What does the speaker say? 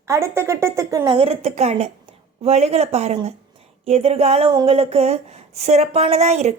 அடுத்த கட்டத்துக்கு நகரத்துக்கான வழிகளை பாருங்கள். எதிர்காலம் உங்களுக்கு சிறப்பானதாக இருக்கும்.